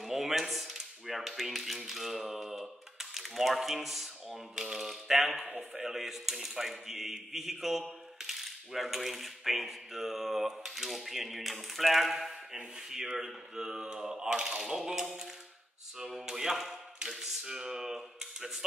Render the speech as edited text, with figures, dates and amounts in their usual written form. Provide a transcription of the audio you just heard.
Moments we are painting the markings on the tank of LAS-25DA vehicle. We are going to paint the European Union flag and here the ARTA logo. So yeah, let's start.